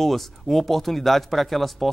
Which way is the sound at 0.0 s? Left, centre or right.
Centre.